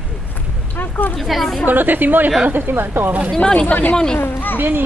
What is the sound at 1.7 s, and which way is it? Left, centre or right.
Speech, right.